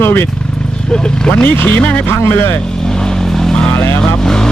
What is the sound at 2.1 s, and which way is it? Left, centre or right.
Speech, left.